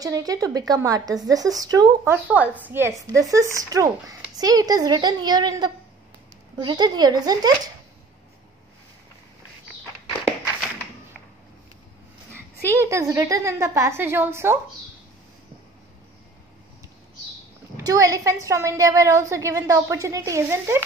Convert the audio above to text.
Opportunity to become artists. This is true or false? Yes, this is true. See, it is written here, isn't it? See, it is written in the passage also. Two elephants from India were also given the opportunity, isn't it?